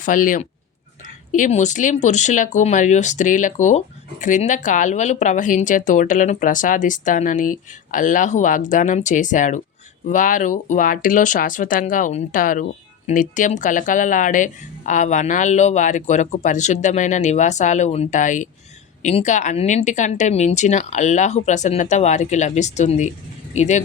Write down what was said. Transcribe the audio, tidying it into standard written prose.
సాఫల్యం. ఈ ముస్లిం పురుషులకు మరియు స్త్రీలకు క్రింద కాల్వలు ప్రవహించే తోటలను ప్రసాదిస్తానని అల్లాహ్ వాగ్దానం చేశాడు. వారు వాటిలో శాశ్వతంగా ఉంటారు. నిత్యం కళకళలాడే ఆ వనాల్లో వారి కొరకు పరిశుద్ధమైన నివాసాలు ఉంటాయి. ఇంకా అన్నింటికంటే మించిన అల్లాహ్ ప్రసన్నత వారికి లభిస్తుంది. ఇదే.